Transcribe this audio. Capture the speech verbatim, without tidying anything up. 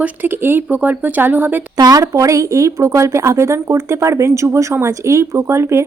থেকে এই প্রকল্প চালু হবে, তারপরেই এই প্রকল্পে আবেদন করতে পারবেন যুব সমাজ। এই প্রকল্পের।